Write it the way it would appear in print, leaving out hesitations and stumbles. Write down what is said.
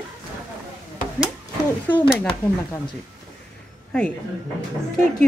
ね、表面がこんな感じ。はい。京急。